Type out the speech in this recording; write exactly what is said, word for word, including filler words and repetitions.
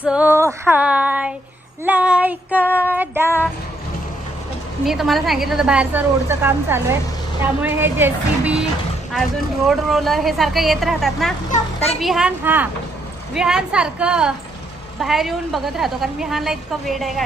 So high like a. मी तुम्हाला सांगितलं होतं, बाहेरचं रोडचं काम चालू आहे, त्यामुळे हे जे सी बी, अजून रोड रोलर हे सारखं येत राहतात ना. तर विहान, हा विहान सारखं बाहेर येऊन बघत राहतो, कारण विहानला इतकं वेड आहे.